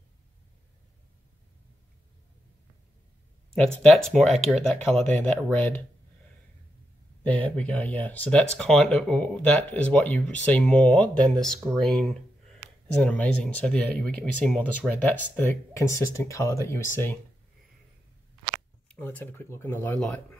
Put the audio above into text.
That's more accurate, that color there, that red. There we go, yeah. So that's kind of, that is what you see more than this green. Isn't it amazing? So there, we see more of this red. That's the consistent color that you see. Well, let's have a quick look in the low light.